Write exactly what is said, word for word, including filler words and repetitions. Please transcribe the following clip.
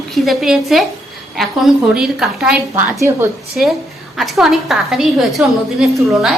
খিদে পেয়েছে। এখন ঘড়ির কাঁটায় বাজে হচ্ছে, আজকে অনেক তাড়াতাড়ি হয়েছে অন্য দিনের তুলনায়।